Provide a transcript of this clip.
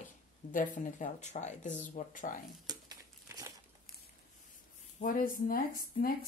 Definitely I'll try. This is worth trying. What is next? Next.